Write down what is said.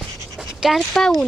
Carpa 1.